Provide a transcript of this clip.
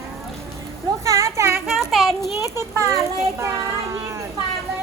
ลูกค้าจ๋าข้าวแตน20 บาทเลยจ้า20 บาทเลย.